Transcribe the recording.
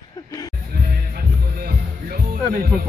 Ah mais il faut